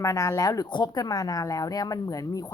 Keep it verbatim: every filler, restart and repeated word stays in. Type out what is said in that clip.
มานานแล้วหรือคบกันมานานแล้วเนี่ยมันเหมือนมี